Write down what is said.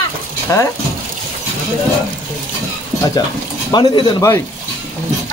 হ্যাঁ, আচ্ছা পানি দিয়ে দেন ভাই।